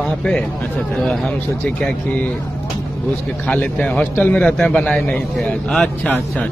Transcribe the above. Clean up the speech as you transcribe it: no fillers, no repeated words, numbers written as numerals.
वहाँ पे। अच्छा। तो हम सोचे क्या कि घुस के खा लेते हैं, हॉस्टल में रहते हैं, बनाए नहीं थे आज। अच्छा।